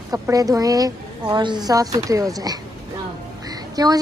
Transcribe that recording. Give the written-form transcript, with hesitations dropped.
कपड़े धोएं और साफ़ सुथरे हो जाएं। क्यों?